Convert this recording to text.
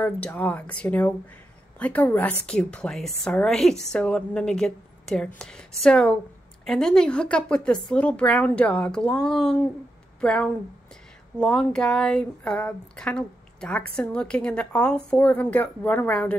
Of dogs, you know, like a rescue place, all right? So let me get there. So, and then they hook up with this little brown dog, long brown, long guy, kind of dachshund looking, and all four of them go run around.